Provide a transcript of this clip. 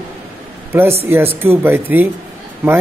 Plus s cube by 3.